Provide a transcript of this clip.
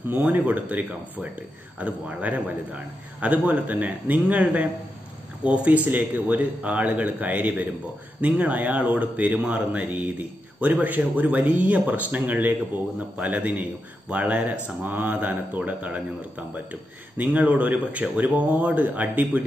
മോന് കൊടുത്തൊരു കംഫേർട്ട് അത് വളരെ വലുതാണ്. അതുപോലെ തന്നെ നിങ്ങളുടെ ഓഫീസിലേക്ക് ഒരു ആളുകൾ കയറി വരുമ്പോൾ നിങ്ങൾ അയാളോട് പെരുമാറുന്ന രീതി ഒരുപക്ഷെ ഒരു വലിയ പ്രശ്നങ്ങളിലേക്ക് പോകുന്ന പലതിനെയും വളരെ സമാധാനത്തോടെ തടഞ്ഞു നിർത്താൻ പറ്റും. നിങ്ങളോട് ഒരുപക്ഷെ ഒരുപാട് അടിപിടി.